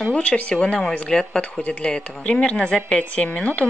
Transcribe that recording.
Лучше всего, на мой взгляд, подходит для этого. Примерно за 5-7 минут у